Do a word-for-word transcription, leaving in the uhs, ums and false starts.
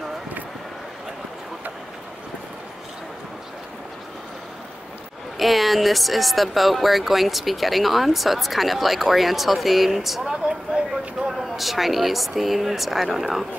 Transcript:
And this is the boat we're going to be getting on, so it's kind of like Oriental themed, Chinese themed, I don't know.